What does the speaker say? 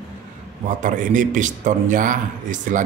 Motor ini pistonnya istilah.